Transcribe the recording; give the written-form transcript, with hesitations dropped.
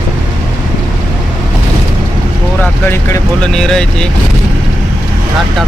ಪೂರ ಆ ಕಡೆ ಈ ಕಡೆ ಫುಲ್ ನೀರು ಐತಿ.